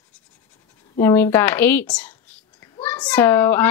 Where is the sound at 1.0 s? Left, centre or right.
Centre.